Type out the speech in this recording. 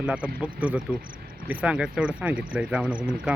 म्हणलं आता बघतो तू, मी सांगायचं तेवढं सांगितलंय, जाऊ नको म्हणून काम.